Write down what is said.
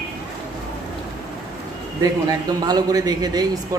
দেখুন একদম ভালো করে দেখে দেই, স্পট।